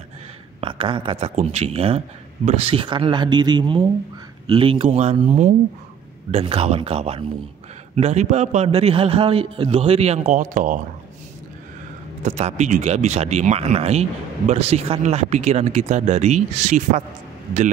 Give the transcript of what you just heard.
Maka kata kuncinya, bersihkanlah dirimu, lingkunganmu, dan kawan-kawanmu. Dari apa? Dari hal-hal dohir yang kotor. Tetapi juga bisa dimaknai, bersihkanlah pikiran kita dari sifat jelek.